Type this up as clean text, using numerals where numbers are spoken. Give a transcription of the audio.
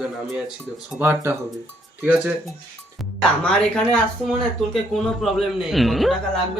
আমি আছি তো, সবারটা হবে, ঠিক আছে? আমার এখানে আসতো মানে তোকে কোনো প্রবলেম নেই, কত টাকা লাগবে।